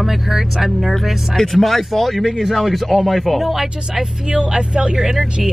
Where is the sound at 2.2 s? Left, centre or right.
Centre.